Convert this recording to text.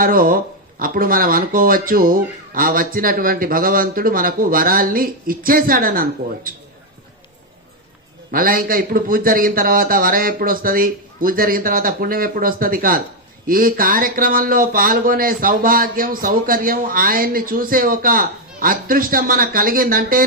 అప్పుడు మనం అనుకోవచ్చు, ఆ వచ్చినటువంటి భగవంతుడు మనకు వరాల్ని ఇచ్చేశాడని అనుకోవచ్చు. మళ్ళా ఇంకా ఇప్పుడు పూజ జరిగిన తర్వాత వరం ఎప్పుడు వస్తుంది, పూజ జరిగిన తర్వాత పుణ్యం ఎప్పుడు వస్తుంది కాదు. ఈ కార్యక్రమంలో పాల్గొనే సౌభాగ్యం, సౌకర్యం, ఆయన్ని చూసే ఒక అదృష్టం మనకు కలిగిందంటే.